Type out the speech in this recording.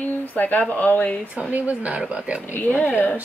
Like, I've always... Tony was not about that weave. Yeah.